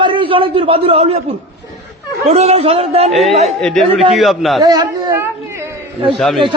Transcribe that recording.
অনেক দূর, বাদুর আউলিয়াপুর, পটুয়াখালী সদর। এই ডেপুটি কি আপনার? স্বামী।